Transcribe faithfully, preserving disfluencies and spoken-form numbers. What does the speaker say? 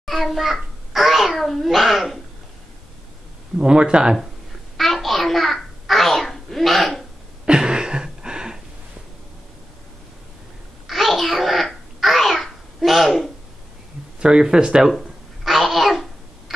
Am a Iron Man. One more time. I am a Iron Man. I am a Iron Man. Throw your fist out. I am.